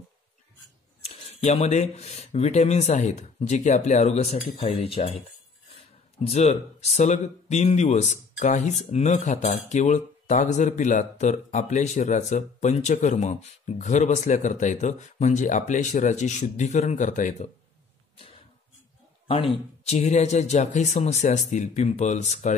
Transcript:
यामध्ये विटॅमिन्स आहेत जे की आपल्या आरोग्यासाठी फायद्याचे आहेत. जर सलग 3 दिवस काहीच न खाता केवळ ताक जर पिला तर आपल्या शरीराचं पंचकर्म घर बसल्या करता येतं, म्हणजे आपल्या शरीराचे शुद्धीकरण करता येतं. आणि चेहऱ्याच्या ज्या काही समस्या असतील, पिंपल्स, काळे